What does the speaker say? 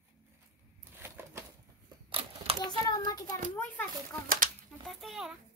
Y eso lo vamos a quitar muy fácil con nuestra tijera.